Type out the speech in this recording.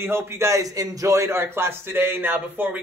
We hope you guys enjoyed our class today. Now, before we